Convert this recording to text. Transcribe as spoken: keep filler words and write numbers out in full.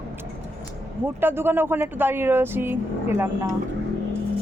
ভুট্টার দোকানে ওখানে একটু দাঁড়িয়ে রয়েছি, পেলাম না।